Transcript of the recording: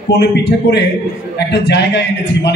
কোলে পিঠে করে একটা জায়গায় এনেছি। মানে।